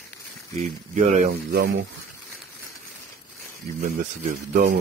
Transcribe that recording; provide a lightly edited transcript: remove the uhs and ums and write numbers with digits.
I biorę ją do domu. I będę sobie w domu.